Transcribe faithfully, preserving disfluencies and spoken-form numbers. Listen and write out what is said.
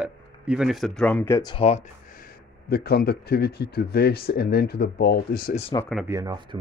Even if the drum gets hot, the conductivity to this and then to the bolt is it's not gonna be enough to